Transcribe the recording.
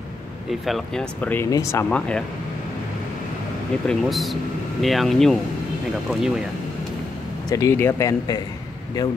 Ini velgnya seperti ini sama ya. Ini Primus, ini yang new, Mega Pro new ya. Jadi dia PNP, dia.